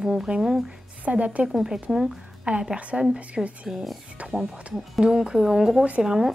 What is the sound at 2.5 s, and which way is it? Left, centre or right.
Speech, right.